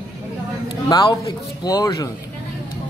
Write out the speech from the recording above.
Mouth explosion.